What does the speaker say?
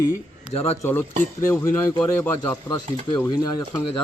যারা চলচ্চিত্রে অভিনয় করে বা যাত্রা শিল্পে অভিনয়ের সঙ্গে যারা।